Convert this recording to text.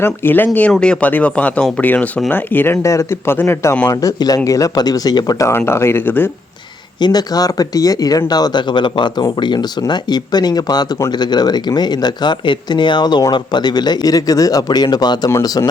இலங்கையினுடைய பதிவை பார்த்தோம் அப்படின்னு சொன்னால் 2018ஆம் ஆண்டு இலங்கையில் பதிவு செய்யப்பட்ட ஆண்டாக இருக்குது. இந்த கார் பற்றிய இரண்டாவது தகவலை பார்த்தோம் அப்படின்னு சொன்னால் இப்போ நீங்கள் பார்த்து கொண்டிருக்கிற வரைக்குமே இந்த கார் எத்தனையாவது ஓனர் பதிவில் இருக்குது அப்படின்னு பார்த்தோம்னு சொன்னால்.